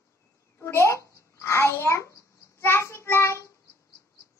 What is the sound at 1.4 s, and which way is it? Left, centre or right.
Child singing, left.